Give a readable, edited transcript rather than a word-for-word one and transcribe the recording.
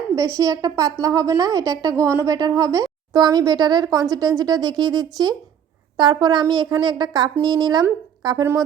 বেশি একটা পাতলা হবে না, এটা একটা ঘন ব্যাটার হবে। তো আমি ব্যাটারের কনসিস্টেন্সিটা দেখিয়ে দিচ্ছি। তারপরে আমি এখানে একটা কাপ নিয়ে নিলাম। কাপের মধ্যে।